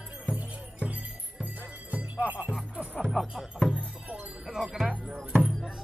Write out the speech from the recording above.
നോക്കണേ.